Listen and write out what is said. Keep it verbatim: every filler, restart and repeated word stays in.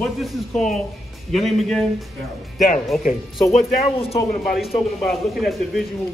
What this is called, your name again? Daryl. Daryl, okay. So what Daryl was talking about, he's talking about looking at the visual.